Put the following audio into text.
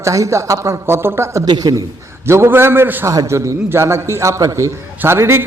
চাহিদা আপনার কতটা দেখে নিন। যোগব্যায়ামের সাহায্য নিন, যা নাকি আপনাকে শারীরিক।